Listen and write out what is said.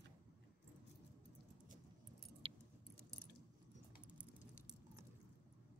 (no speech)